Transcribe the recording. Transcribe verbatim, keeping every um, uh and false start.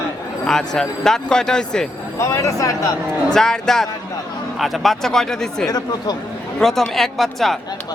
আচ্ছা, দাঁত কয়টা হয়েছে? বাবা, এটা চার দাঁত। চার দাঁত। আচ্ছা, বাচ্চা কয়টা দিচ্ছে? এটা প্রথম। প্রথম এক বাচ্চা।